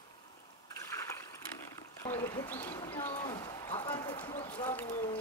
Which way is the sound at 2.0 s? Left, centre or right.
Centre.